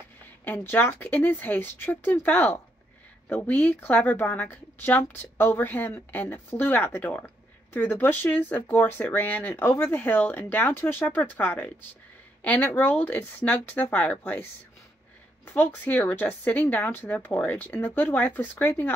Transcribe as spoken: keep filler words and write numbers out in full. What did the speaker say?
And Jock in his haste tripped and fell. The wee clever bannock jumped over him and flew out the door. Through the bushes of gorse it ran, and over the hill, and down to a shepherd's cottage. And it rolled in snug to the fireplace. Folks here were just sitting down to their porridge, and the good wife was scraping out.